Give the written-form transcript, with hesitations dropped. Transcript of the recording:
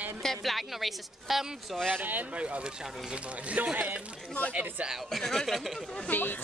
Black, not racist. So I had to promote other channels of mine. Not M. Like, edit it out. B.